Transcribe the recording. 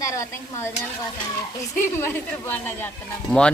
తర్వాత ఇంక మా వదినల కోసం అని చెప్పేసి మైసూర్ బోండా చేస్తున్నాం.